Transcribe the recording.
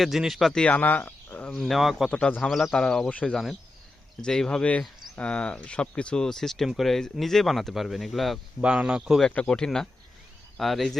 জিনিসপাতি আনা নেওয়া কতটা ঝামেলা তারা অবশ্যই জানেন যে এইভাবে সব কিছু সিস্টেম করে নিজেই বানাতে পারবেন। এগুলা বানানো খুব একটা কঠিন না। আর এই যে।